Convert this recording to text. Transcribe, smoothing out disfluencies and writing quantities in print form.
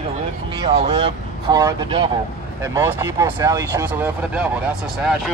Either live for me or live for the devil. And most people sadly choose to live for the devil. That's the sad truth.